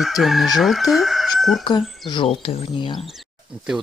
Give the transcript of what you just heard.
Темно-желтые, шкурка желтая у нее. Ты вот.